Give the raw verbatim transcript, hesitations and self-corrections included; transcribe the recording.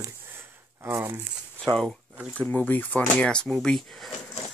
Um, so that's a good movie, funny ass movie.